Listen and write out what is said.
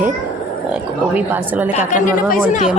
वो भी पार्सल वाले काकांबरोबर बोलते.